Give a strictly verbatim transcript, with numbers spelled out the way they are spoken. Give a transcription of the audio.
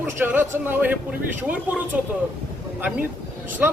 शहराचं नाव हे पूर्वी ईश्वरपूरच होतं. आम्ही इस्लाम.